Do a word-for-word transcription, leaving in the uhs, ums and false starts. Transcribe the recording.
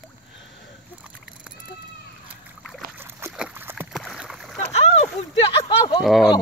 Oh, no! Oh.